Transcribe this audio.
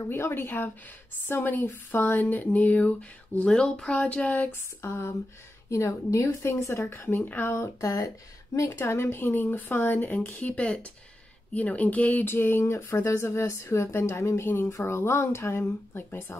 We already have so many fun new little projects, you know, new things that are coming out that make diamond painting fun and keep it, you know, engaging for those of us who have been diamond painting for a long time, like myself.